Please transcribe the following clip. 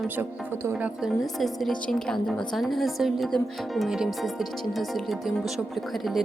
Şoklu fotoğraflarını sizler için kendim özenle hazırladım. Umarım sizler için hazırladığım bu şoplu kareleri